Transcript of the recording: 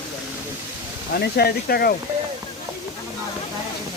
আনিশা, এদিক তাকাও।